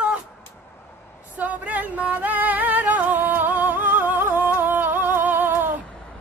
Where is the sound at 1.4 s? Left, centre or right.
Right.